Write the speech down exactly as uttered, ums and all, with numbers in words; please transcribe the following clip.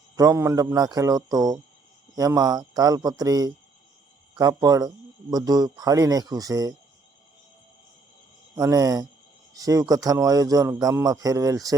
Prom મંડપ નાખેલો હતો, એમાં તાલપત્રી, કાપડ બધું ફાડી નાખ્યું છે અને શિવકથાનું આયોજન ગામમાં ફેરવેલ છે.